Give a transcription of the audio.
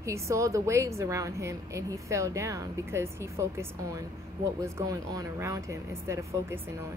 He saw the waves around him and he fell down because he focused on what was going on around him instead of focusing on